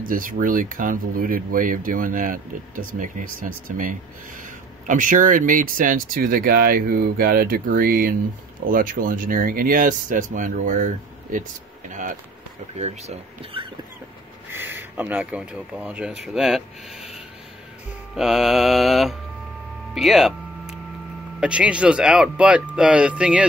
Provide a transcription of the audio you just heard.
This really convoluted way of doing that. It doesn't make any sense to me. I'm sure it made sense to the guy who got a degree in electrical engineering. And yes, that's my underwear. It's hot up here, so I'm not going to apologize for that. But yeah, I changed those out, but the thing is,